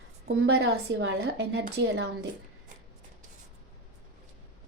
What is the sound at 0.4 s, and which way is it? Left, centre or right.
A woman's voice, right.